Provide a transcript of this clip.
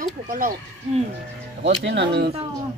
Có tin là.